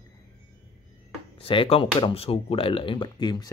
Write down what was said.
Sẽ có một cái đồng xu của đại lễ Bạch Kim.